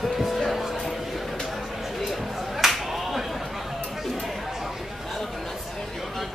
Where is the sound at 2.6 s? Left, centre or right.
Centre.